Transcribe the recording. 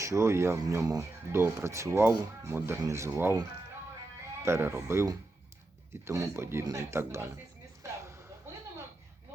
Що я в ньому доопрацював, модернізував, переробив і тому подібне, і так далі.